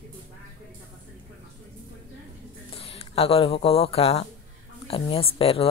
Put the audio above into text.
Agora eu vou colocar as minhas pérolas.